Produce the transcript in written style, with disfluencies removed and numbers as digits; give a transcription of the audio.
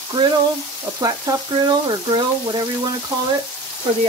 Griddle, a flat top griddle or grill, whatever you want to call it, for the